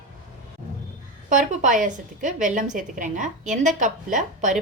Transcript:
பருப்பு பாயாசத்துக்கு வெல்லம் சேர்த்துக்கிறேங்க. எந்த கப்பில் பருப்பு